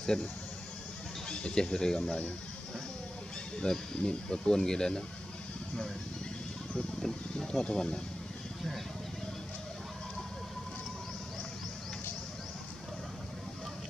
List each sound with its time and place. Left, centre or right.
0.0 s speech: centre
1.3 s speech: centre
3.6 s speech: centre
7.0 s speech: centre